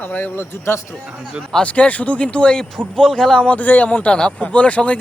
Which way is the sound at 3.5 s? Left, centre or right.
Left.